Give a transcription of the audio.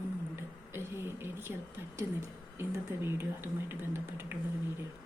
പക്ഷേ എനിക്കത് പറ്റുന്നില്ല. ഇന്നത്തെ വീഡിയോ അതുമായിട്ട് ബന്ധപ്പെട്ടിട്ടുള്ളൊരു വീഡിയോ.